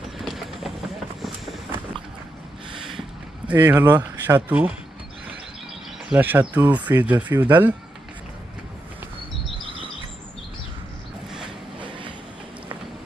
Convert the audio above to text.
এই হলো সাতু, লা সাতু ফিউদাল।